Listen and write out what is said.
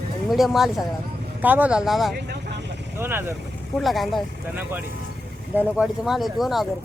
Medium माल आहे सगळा. काय भाव झाला दादा? 2000 रुपये. कुठला कांदा आहे? धनकवाडी. धनकवाडीचा माल आहे, 2000.